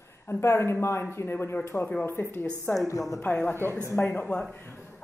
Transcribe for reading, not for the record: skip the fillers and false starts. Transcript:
And bearing in mind, you know, when you're a 12-year-old, 50 is so beyond the pale, I thought this may not work.